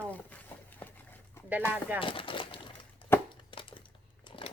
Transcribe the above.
Dalaga.